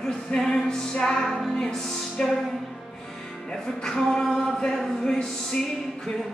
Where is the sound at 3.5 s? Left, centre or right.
Centre.